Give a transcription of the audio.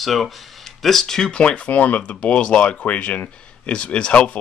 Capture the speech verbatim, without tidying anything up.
So this two-point form of the Boyle's law equation is, is helpful.